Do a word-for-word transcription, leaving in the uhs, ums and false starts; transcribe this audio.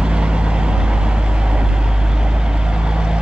(no speech)